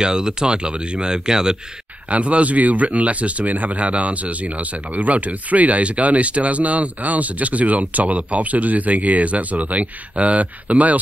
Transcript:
The title of it, as you may have gathered. And for those of you who've written letters to me and haven't had answers, you know, say, like, we wrote to him 3 days ago and he still hasn't answered, just because he was on Top of the Pops, who does he think he is, that sort of thing. The mail